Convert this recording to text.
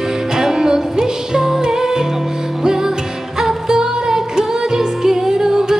I'm officially, well, I thought I could just get over.